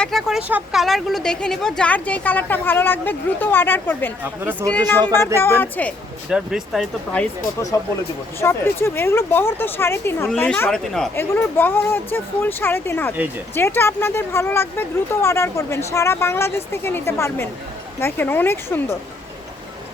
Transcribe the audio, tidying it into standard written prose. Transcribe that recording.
একটা করে সব কালারগুলো দেখে নিব, যার যেই কালারটা ভালো লাগবে দ্রুত অর্ডার করবেন। আপনারা ধৈর্য সহকারে স্ক্রিনে নাম্বার দেওয়া দেখবেন। আছে। এটার বিস্তারিত প্রাইস কত সব বলে দিব, ঠিক আছে? সবকিছু। এগুলো বহর তো 3.5 হাত, তাই না? 3.5 হাত। এগুলোর বহর হচ্ছে ফুল 3.5 হাত। এই যে। যেটা আপনাদের ভালো লাগবে দ্রুত অর্ডার করবেন, সারা বাংলাদেশ থেকে নিতে পারবেন। দেখেন অনেক সুন্দর।